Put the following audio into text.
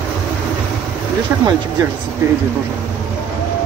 Видишь, как мальчик держится впереди тоже.